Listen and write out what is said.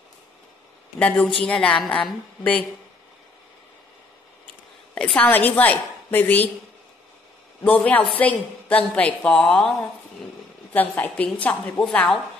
Đáp đúng chính là đáp án B. Tại sao là như vậy? Bởi vì đối với học sinh cần phải kính trọng thầy cô giáo.